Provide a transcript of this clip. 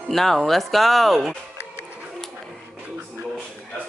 No, let's go. Give me some lotion. That's